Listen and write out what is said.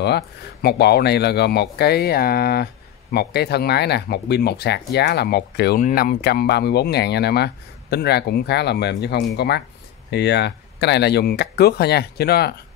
Một bộ này là gồm một cái thân máy nè, một pin, một sạc, giá là 1.534.000 nha anh em á. Tính ra cũng khá là mềm chứ không có mắc. Thì cái này là dùng cắt cước thôi nha, chứ nó.